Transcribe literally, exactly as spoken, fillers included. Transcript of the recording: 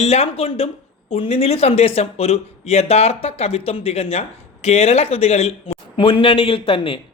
എല്ലാം കൊണ്ടും ഉണ്ണുനീലി സന്ദേശം ഒരു യഥാർത്ഥ കവിത്വം തികഞ്ഞ കേരള കൃതികളിൽ മുന്നണിയിൽ തന്നെ.